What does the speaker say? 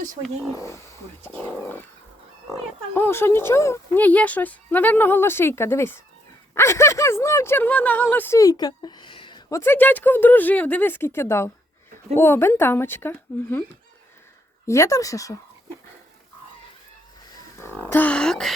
Своєї курочки. О, що, нічого? Ні, є щось. Навірно, голошийка, дивись. Знов червона голошийка. Оце дядько вдружив, дивись, скільки дав. О, бентамочка. Угу. Є там ще що? Так.